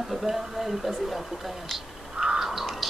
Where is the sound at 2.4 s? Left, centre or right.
Centre.